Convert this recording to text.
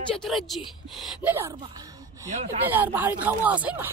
جت رجي من الأربعة، من الأربعة أريد غواصين.